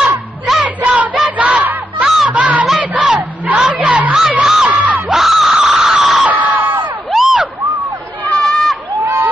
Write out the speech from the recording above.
地球电台，大马泪子，永远爱人。